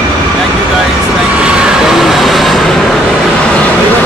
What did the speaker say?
Thank you guys, thank you.